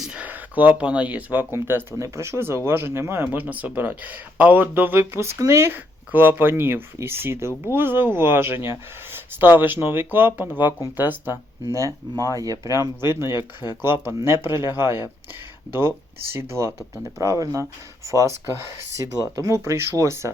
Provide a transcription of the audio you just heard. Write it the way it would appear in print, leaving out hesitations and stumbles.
Клапана є, вакуум тест вони пройшли, зауважень немає, можна собирати. А от до випускних клапанів і сідел було зауваження. Ставиш новий клапан, вакуум теста немає. Прям видно, як клапан не прилягає до сідла, тобто неправильна фаска сідла. Тому прийшлося.